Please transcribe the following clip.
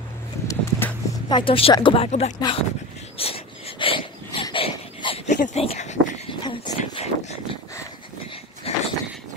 Back there, shut. Go back, go back now. You can think.